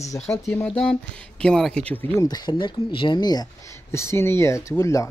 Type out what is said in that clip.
خالتي مدام، كيما راكي تشوفي اليوم دخلنا لكم جميع السينيات ولا.